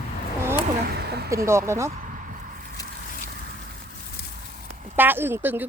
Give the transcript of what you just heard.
อ๋อ คุณนะ มันเป็นดอกแล้วเนาะ ปลาอึ่งตึงอยู่